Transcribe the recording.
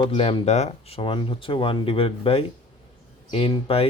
Lambda সমান হচ্ছে 1 divide by n pi.